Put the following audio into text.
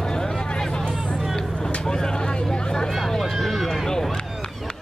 Oh, dude, I know.